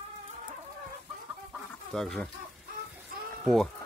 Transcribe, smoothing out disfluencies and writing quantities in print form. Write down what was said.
Также по